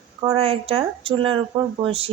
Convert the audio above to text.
কড়াইটা চুলার উপর বসিয়ে।